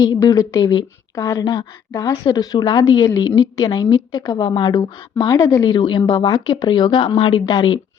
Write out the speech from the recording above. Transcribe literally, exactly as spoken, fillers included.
ಬೀಳುತ್ತೇವೆ. ಕಾರಣ ದಾಸರು ಸುಳಾದಿಯಲ್ಲಿ ನಿತ್ಯ ನೈಮಿತ್ತಿಕವ ಮಾಡು, ಮಾಡದಲಿರು ಎಂಬ ವಾಕ್ಯ ಪ್ರಯೋಗ ಮಾಡಿದ್ದಾರೆ.